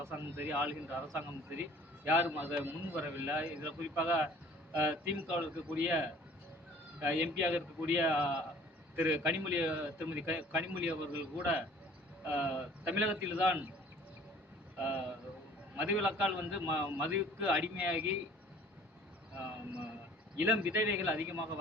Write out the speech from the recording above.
அரசாங்கமும் சரி, ஆளுகின்ற அரசாங்கமும் சரி, யாரும் அதை முன் வரவில்லை. இதில் குறிப்பாக திமுகவில் இருக்கக்கூடிய எம்பியாக இருக்கக்கூடிய திரு கனிமொழி, திருமதி கனிமொழி அவர்கள் கூட தமிழகத்தில்தான் மதுவிலக்கால் வந்து மதுவுக்கு அடிமையாகி இளம் விதவைகள் அதிகமாக.